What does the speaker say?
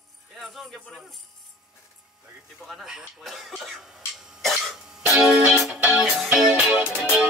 Yeah, zone gyapon na. Di pa ka na, zone.